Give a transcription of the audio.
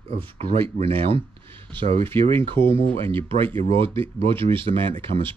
of great renown. So if you're in Cornwall and you break your rod, Roger is the man to come and